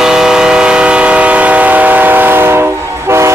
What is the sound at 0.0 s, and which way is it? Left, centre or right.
Train, centre.